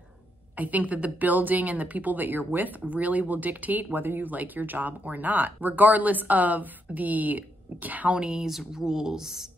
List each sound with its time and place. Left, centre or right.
0.6 s a woman's voice: right
8.1 s speech: centre
8.5 s speech: centre